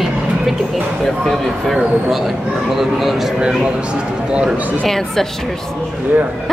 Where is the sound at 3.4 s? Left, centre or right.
Centre.